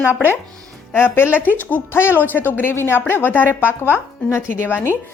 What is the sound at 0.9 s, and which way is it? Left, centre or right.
Speech, left.